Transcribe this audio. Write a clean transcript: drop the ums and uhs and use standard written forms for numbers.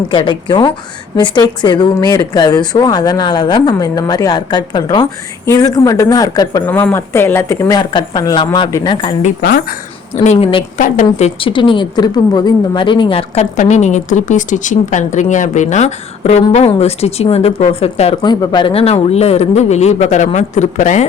கிடைக்கும், மிஸ்டேக்ஸ் எதுவுமே இருக்காது. ஸோ அதனால தான் நம்ம இந்த மாதிரி அர்க்காட் பண்ணுறோம். இதுக்கு மட்டும்தான் அர்க்காட் பண்ணணுமா, மற்ற எல்லாத்துக்குமே அர்க்காட் பண்ணலாமா அப்படின்னா கண்டிப்பாக நீங்கள் நெக் பேட்டர்ன் தைச்சிட்டு நீங்கள் திருப்பும்போது இந்த மாதிரி நீங்கள் அர்க்காட் பண்ணி நீங்கள் திருப்பி ஸ்டிச்சிங் பண்ணுறீங்க அப்படின்னா ரொம்ப உங்கள் ஸ்டிச்சிங் வந்து பர்ஃபெக்டாக இருக்கும். இப்போ பாருங்கள், நான் உள்ளே இருந்து வெளியே பக்கரமாக திருப்புறேன்.